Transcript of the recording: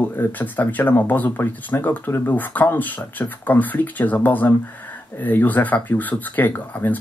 Przedstawicielem obozu politycznego, który był w kontrze czy w konflikcie z obozem Józefa Piłsudskiego, a więc